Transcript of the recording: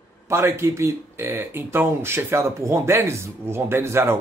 Para a equipe então chefiada por Ron Dennis. O Ron Dennis era